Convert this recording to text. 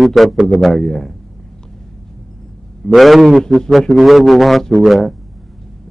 तौर पर दबाया गया है। मेरा ये जो सिलसिला शुरू हुआ वो वहाँ से हुआ है।